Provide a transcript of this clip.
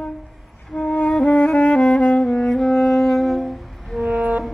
(no speech)